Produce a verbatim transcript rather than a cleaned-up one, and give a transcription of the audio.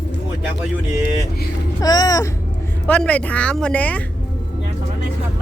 รู้จักว่าอยู่นี่ เออเพิ่นไปถามวันนี้ ยางเขาในครับ